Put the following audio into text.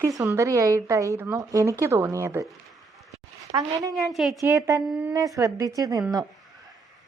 സുന്ദരിയായിട്ടായിരുന്നു എനിക്ക് തോന്നിയത്. അങ്ങനെ ഞാൻ ചേച്ചിയെ തന്നെ ശ്രദ്ധിച്ച് നിന്നു.